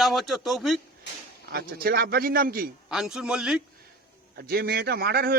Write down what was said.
নাম হচ্ছে তৌফিক। আচ্ছা, ছেলে আব্বাজির নাম কি? আনসুর মল্লিক। আর যে মেয়েটা মার্ডার হয়ে।